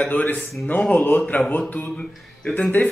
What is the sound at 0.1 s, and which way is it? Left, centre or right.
A man's voice, left.